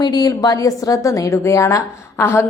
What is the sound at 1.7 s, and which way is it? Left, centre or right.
Speech, left.